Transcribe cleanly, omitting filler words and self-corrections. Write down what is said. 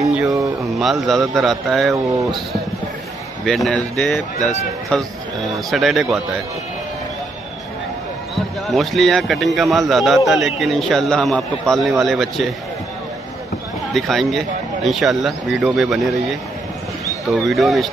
जो माल ज़्यादातर आता है वो Wednesday plus Saturday को आता है। मोस्टली यहाँ कटिंग का माल ज़्यादा आता है, लेकिन इंशाअल्लाह हम आपको पालने वाले बच्चे दिखाएंगे इंशाअल्लाह। वीडियो में बने रहिए। तो वीडियो में।